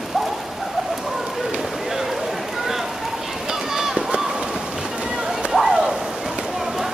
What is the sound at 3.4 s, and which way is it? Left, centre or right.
Run, centre.